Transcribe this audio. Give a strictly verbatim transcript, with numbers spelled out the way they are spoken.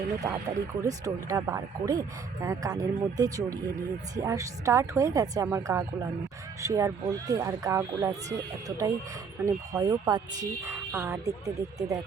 জন্য তাড়াতাড়ি করে স্টোলটা বার করে কানের মধ্যে জড়িয়ে নিয়েছি। আর স্টার্ট হয়ে গেছে আমার গা গোলানো, সে আর বলতে, আর গা গোলাচ্ছে এতটাই মানে ভয়ও পাচ্ছি। আর দেখতে দেখতে দেখো।